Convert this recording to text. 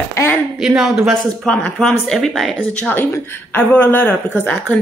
And, you know, the rest is promise. I promised everybody as a child. Even I wrote a letter because I couldn't.